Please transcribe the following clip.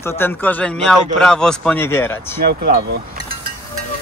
To ten korzeń miał prawo sponiewierać. Miał prawo.